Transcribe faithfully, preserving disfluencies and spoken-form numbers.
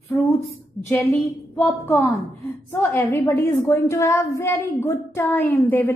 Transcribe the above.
Fruits, jelly, popcorn. So everybody is going to have very good time. They will.